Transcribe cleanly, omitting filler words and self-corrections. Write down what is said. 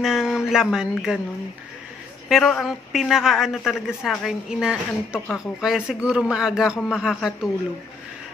Ng laman, ganun. Pero ang pinakaano talaga sa akin, inaantok ako. Kaya siguro maaga ako makakatulog.